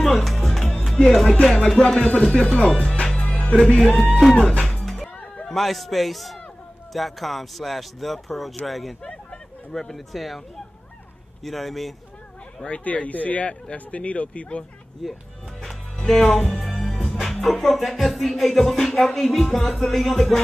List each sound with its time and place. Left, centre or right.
0.1 s music: centre
2.0 s speech: left
2.6 s music: centre; by 3.5 s left
3.5 s music: centre
9.0 s speech: centre
11.4 s music: centre
12.6 s speech: left
15.0 s music: centre